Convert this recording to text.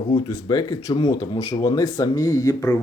Торгують узбеки. Чому? Тому що вони самі її.